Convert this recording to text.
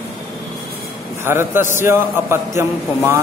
भरतस्य अपत्यं पुमान्।